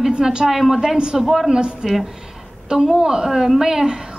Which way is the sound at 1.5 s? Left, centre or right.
Right.